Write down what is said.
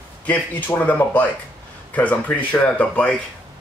Give each one of them a bike, because I'm pretty sure that the bike